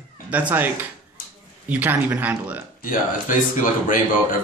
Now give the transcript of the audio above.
That's like, you can't even handle it. Yeah, it's basically like a rainbow.